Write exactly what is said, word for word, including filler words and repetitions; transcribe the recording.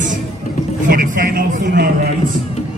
For the final funeral rites.